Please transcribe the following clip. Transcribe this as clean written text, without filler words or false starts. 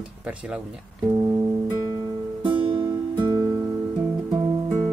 Versi lagunya.